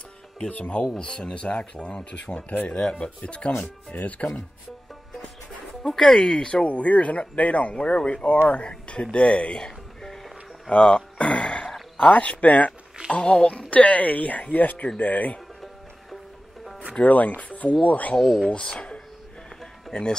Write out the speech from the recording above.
Get some holes in this axle. I don't just want to tell you that, but it's coming. It's coming. Okay, so here's an update on where we are today. I spent all day yesterday drilling 4 holes in this